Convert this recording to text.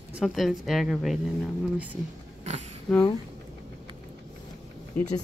Something's aggravating them. Let me see. No? You just